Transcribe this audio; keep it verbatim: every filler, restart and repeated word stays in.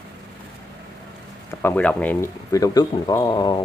Cặp ba mươi đồng này video trước mình có.